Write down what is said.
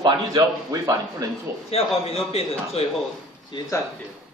法，你只要违法，你不能做。现在环评就变成最后结战点。